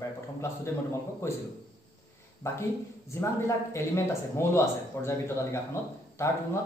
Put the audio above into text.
প্ৰথম ক্লাছটোতে মই তোমালোকক কৈছিলোঁ। বাকী যিমানবিলাক এলিমেণ্ট আছে, মৌল আছে পৰ্যায়বৃত্ত তালিকাখনত, তাৰ তুলনাত।